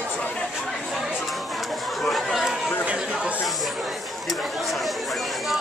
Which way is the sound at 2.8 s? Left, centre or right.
Right.